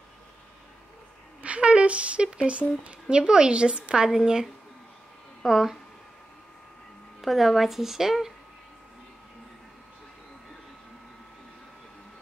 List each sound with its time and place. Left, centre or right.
1.4 s a sound: right
2.3 s a woman's voice: right; by 5.8 s centre
7.2 s a woman's voice: centre